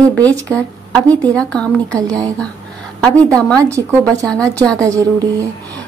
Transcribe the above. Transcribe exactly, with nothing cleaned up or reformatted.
बेचकर अभी तेरा काम निकल जाएगा। अभी दामाद जी को बचाना ज़्यादा ज़रूरी है।